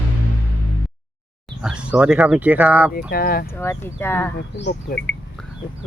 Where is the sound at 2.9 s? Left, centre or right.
Left.